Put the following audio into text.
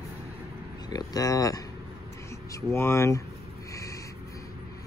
So we got that. It's one.